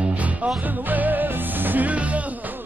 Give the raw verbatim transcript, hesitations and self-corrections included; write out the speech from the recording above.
Oh, in the way she looks.